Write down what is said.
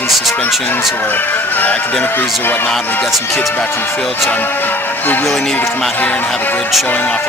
Suspensions or academic reasons or whatnot. And we've got some kids back on the field, so we really needed to come out here and have a good showing.